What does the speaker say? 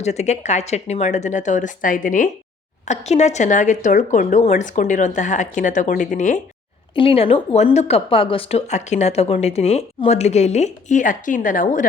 ಜೊತೆಗೆ ಕಾಯಿ ಚಟ್ನಿ ಮಾಡೋದನ್ನು ತೋರಿಸ್ತಾ ಇದ್ದೀನಿ. ಅಕ್ಕಿನ ಚೆನ್ನಾಗಿ ತೊಳ್ಕೊಂಡು ಒಣಸ್ಕೊಂಡಿರುವಂತಹ ಅಕ್ಕಿನ ತಗೊಂಡಿದ್ದೀನಿ. ಇಲ್ಲಿ ನಾನು 1 ಕಪ್ ಆಗೋಷ್ಟು ಅಕ್ಕಿನ ತಗೊಂಡಿದ್ದೀನಿ. ಮೊದಲಿಗೆ ಇಲ್ಲಿ ಈ ಅಕ್ಕಿಯಿಂದ ನಾವು